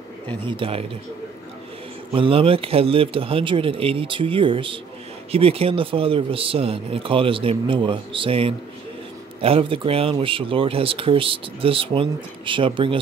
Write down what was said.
And he died. When Lamech had lived 182 years, he became the father of a son, and called his name Noah, saying, Out of the ground which the Lord has cursed, this one shall bring us.